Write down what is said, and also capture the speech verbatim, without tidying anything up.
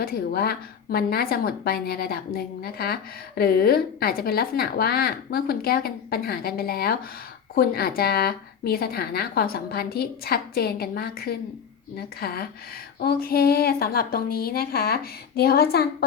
ก็ถือว่ามันน่าจะหมดไปในระดับหนึ่งนะคะ หรืออาจจะเป็นลักษณะว่าเมื่อคุณแก้กันปัญหากันไปแล้ว คุณอาจจะมีสถานะความสัมพันธ์ที่ชัดเจนกันมากขึ้นนะคะ โอเคสำหรับตรงนี้นะคะ เดี๋ยวอาจารย์